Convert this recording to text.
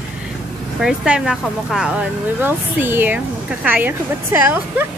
First time na ako mukaon. We will see. Makakaya ko ba to?